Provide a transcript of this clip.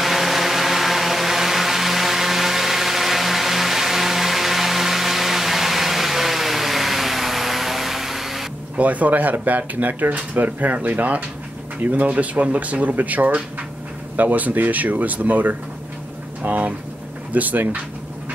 Well, I thought I had a bad connector, but apparently not. Even though this one looks a little bit charred, that wasn't the issue, it was the motor. This thing